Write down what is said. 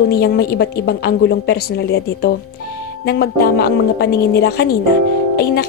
Niyang may iba't ibang anggulong personalidad nito. Nang magtama ang mga paningin nila kanina, ay